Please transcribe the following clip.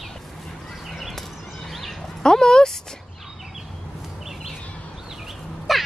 Almost.